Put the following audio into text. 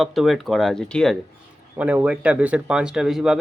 Wait করা আছে, ঠিক আছে। মানে ওয়েটটা বেসের পাঞ্চটা বেশি পাবে।